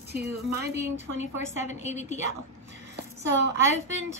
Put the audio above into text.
To my being 24/7 ABDL. So I've been